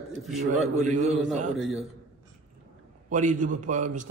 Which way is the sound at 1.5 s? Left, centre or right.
Centre.